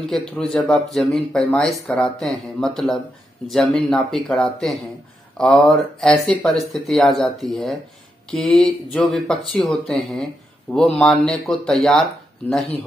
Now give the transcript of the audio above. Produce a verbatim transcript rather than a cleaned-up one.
के थ्रू जब आप जमीन पैमाइश कराते हैं, मतलब जमीन नापी कराते हैं, और ऐसी परिस्थिति आ जाती है कि जो विपक्षी होते हैं वो मानने को तैयार नहीं।